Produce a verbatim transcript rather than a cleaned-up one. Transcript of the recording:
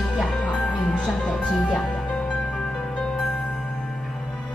调，哈，女生的 G 调。